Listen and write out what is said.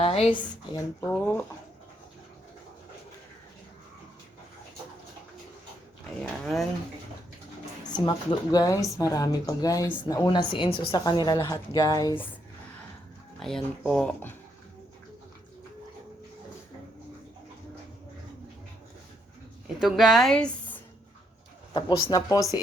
Guys. Ayan po. Ayan. Si Macdo guys, marami pa guys. Nauna si Enzo sa kanila lahat guys. Ayan po. Ito guys. Tapos na po si